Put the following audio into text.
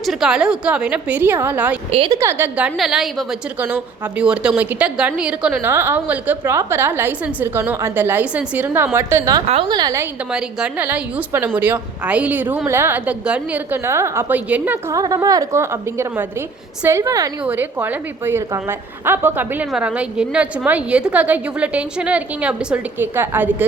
வச்சிருக்க அளவுக்கு அவ என்ன பெரிய ஆளா? எதுக்காக கன்னெல்லாம் இவ வச்சிருக்கணும்? அப்படி ஒருத்தவங்க கிட்ட கன் இருக்கணும்னா அவங்களுக்கு ப்ராப்பரா லைசன்ஸ் இருக்கணும். அந்த லைசன்ஸ் இருந்தா மட்டும்தான் அவங்களால இந்த மாதிரி கன்னெல்லாம் யூஸ் பண்ண முடியும். ஐலி ரூம்ல அந்த கன் இருக்குன்னா அப்போ என்ன காரணமா இருக்கும் அப்படிங்கிற மாதிரி செல்வராணி ஒரே குழம்பி போயிருக்காங்க. அப்போ கபிலன் வராங்க. என்னாச்சுமா, எதுக்காக இவ்வளோ டென்ஷனாக இருக்கீங்க அப்படி சொல்லிட்டு கேட்க, அதுக்கு